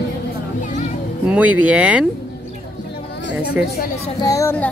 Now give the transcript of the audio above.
Muy bien. Gracias. Suele ser redonda.